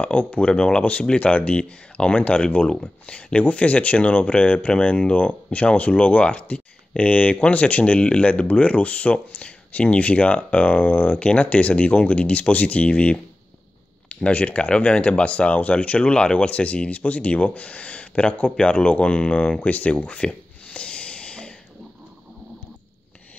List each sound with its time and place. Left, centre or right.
0.0 s speech: left
0.5 s speech: left
3.4 s speech: left
11.1 s speech: left
19.6 s a sound: left